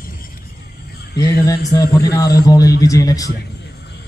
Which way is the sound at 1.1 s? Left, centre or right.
Left.